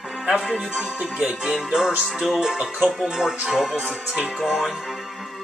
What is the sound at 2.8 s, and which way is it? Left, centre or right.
Speech, centre.